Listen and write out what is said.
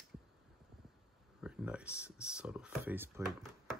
Very nice, subtle faceplate.